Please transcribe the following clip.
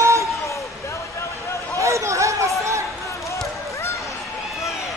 Belly, belly, belly.